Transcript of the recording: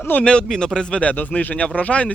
Ну, неодмінно призведе до зниження врожайності.